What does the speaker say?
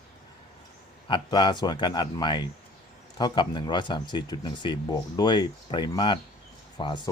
อัตราส่วนการอัดใหม่ เท่ากับ 134.14 บวกด้วยปริมาตรฝา